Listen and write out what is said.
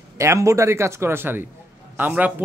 Embroidery কাজ করা শাড়ি আমরা।